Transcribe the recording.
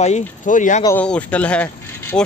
भाई छोरियां का हॉस्टल है।